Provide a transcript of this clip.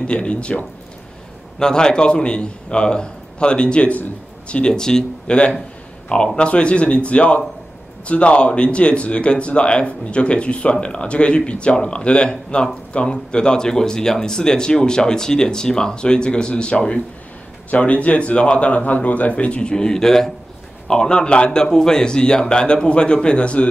0.09。那它也告诉你，它的临界值7.7，对不对？好，那所以其实你只要知道临界值跟知道 F，你就可以去算的啦，就可以去比较了嘛，对不对？那刚得到结果是一样，你4.75小于7.7嘛，所以这个是小于临界值的话，当然它落在非拒绝域，对不对？好，那蓝的部分也是一样，蓝的部分就变成是。